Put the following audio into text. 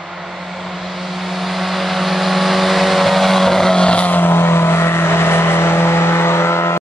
(no speech)